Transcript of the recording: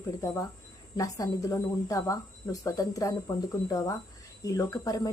పెడతావా? నా సన్నిధిలో నువ్వు ఉంటావా? నువ్వు స్వతంత్రాన్ని పొందుకుంటావా? ఈ లోకపరమైన